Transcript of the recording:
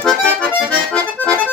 (no speech)